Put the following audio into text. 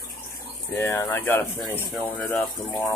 Yeah, and I gotta finish filling it up tomorrow.